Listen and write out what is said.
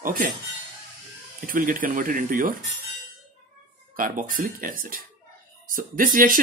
Okay, it will get converted into your carboxylic acid. So this reaction